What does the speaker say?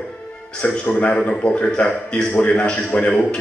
Srpskog narodnog pokreta Izbor je naš iz Banja Luke.